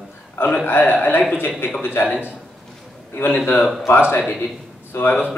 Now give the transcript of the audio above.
I like to take up the challenge. Even in the past I did it. So I was